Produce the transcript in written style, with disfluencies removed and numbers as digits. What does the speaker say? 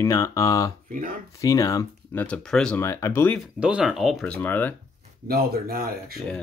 Phenom. Phenom. That's a prism. I believe those aren't all prism, are they? No, they're not, actually.